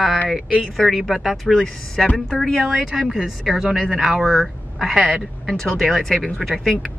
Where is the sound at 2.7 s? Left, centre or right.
Centre.